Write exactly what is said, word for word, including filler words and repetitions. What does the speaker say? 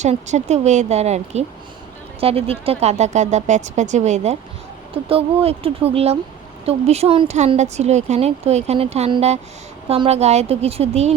স্যাঁতস্যাঁতে weather আর কি, চারিদিকটা কাদা কাদা প্যাচ প্যাচে ওয়েদার। তো তবুও একটু ঢুকলাম। তো ভীষণ ঠান্ডা ছিল এখানে। তো এখানে ঠান্ডা, তো আমরা গায়ে তো কিছু দিই।